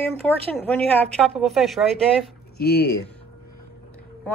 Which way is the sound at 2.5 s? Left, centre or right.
Left.